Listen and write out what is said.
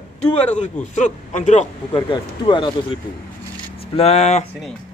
200.000. Serut ondrok buka harga 200.000. Sebelah sini.